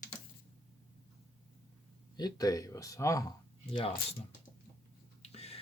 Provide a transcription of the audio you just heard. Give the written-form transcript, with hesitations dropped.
І Тейвас. Ага, ясно.